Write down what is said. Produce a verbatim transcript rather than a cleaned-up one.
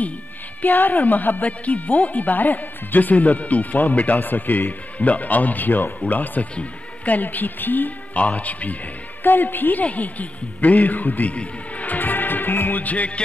प्यार और मोहब्बत की वो इबारत जिसे न तूफान मिटा सके न आंधियां उड़ा सकी। कल भी थी, आज भी है, कल भी रहेगी। बेखुदी। मुझे।